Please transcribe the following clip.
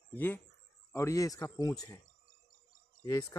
ये, और ये इसका पूंछ है, ये इसका।